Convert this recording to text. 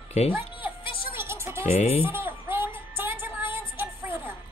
Oke. Let me officially introduce the city of wind, dandelions, and freedom.